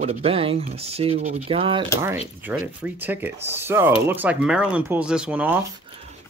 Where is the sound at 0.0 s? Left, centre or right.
Right.